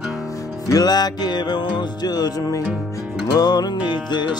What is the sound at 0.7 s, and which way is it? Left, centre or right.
Music, left.